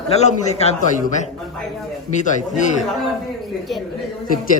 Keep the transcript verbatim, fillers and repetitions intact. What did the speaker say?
แล้วเรามีรายการต่อยอยู่ไหม มีต่อยที่ เจ็ด สิบเจ็ด